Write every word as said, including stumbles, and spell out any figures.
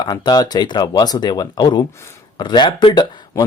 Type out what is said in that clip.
ಅಂತ ಚೈತ್ರ ವಾಸುದೇವನ್ ಅವರು ರ್ಯಾಪಿಡ್.